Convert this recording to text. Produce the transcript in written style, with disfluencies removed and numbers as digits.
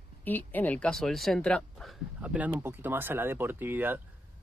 Y en el caso del Sentra, apelando un poquito más a la deportividad.